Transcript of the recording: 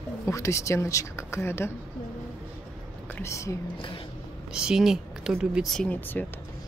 Ух ты, стеночка какая, да? Красивенькая. Синий, кто любит синий цвет.